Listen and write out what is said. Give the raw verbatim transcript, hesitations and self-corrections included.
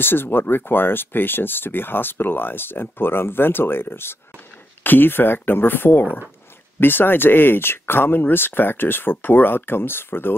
This is what requires patients to be hospitalized and put on ventilators. Key fact number four. Besides age, common risk factors for poor outcomes for those